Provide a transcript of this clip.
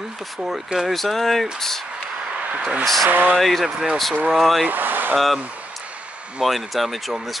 Before it goes out. Down the side, everything else all right. Minor damage on this